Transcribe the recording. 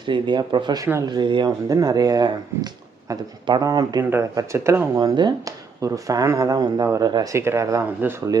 ரீதியாக, ப்ரொஃபஷ்னல் ரீதியாக வந்து நிறைய அது படம் அப்படின்ற பட்சத்தில் அவங்க வந்து ஒரு ஃபேனாக தான் வந்து அவரை ரசிகராக தான் வந்து சொல்லி.